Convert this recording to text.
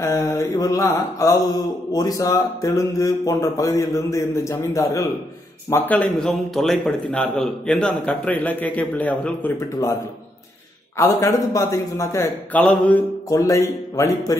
இவரெல்லாம் அதாவது ஒரிசா, தெலுங்கு போன்ற பகுதியிலிருந்து இருந்த ஜமீன்தார்கள் மக்களை மிகவும் தொல்லைப்படுத்தினார்கள் என்று அந்த கட்டுரையில் கே கே பிள்ளை அவர்கள் குறிப்பிட்டுள்ளார்கள். அதற்கு அடுத்து பார்த்தீங்கன்னு சொன்னாக்க களவு, கொள்ளை, வழிப்பறி.